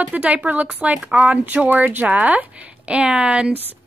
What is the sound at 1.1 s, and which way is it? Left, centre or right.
Speech, centre.